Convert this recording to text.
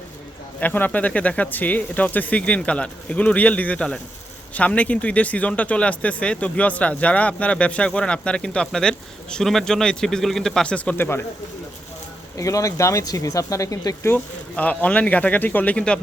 এখন আপনাদেরকে দেখাচ্ছি, এটা হচ্ছে sea green colour. এগুলো রিয়েল ডিজিটালের। সামনে কিন্তু ঈদের সিজনটা চলে আসতেছে, তো ভিউয়ার্সরা যারা আপনারা ব্যবসা করেন আপনারা কিন্তু আপনাদের শোরুমের জন্য এই থ্রি পিসগুলো কিন্তু পারচেস করতে পারেন। এগুলো অনেক দামি থ্রি পিস, আপনারা কিন্তু একটু অনলাইন ঘাটাঘাটি করলে কিন্তু।